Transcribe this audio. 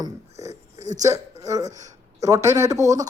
It's റൊട്ടൈനായിട്ട് പോകുന്ന.